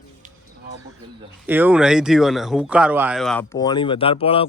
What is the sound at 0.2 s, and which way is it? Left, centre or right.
Bird, right.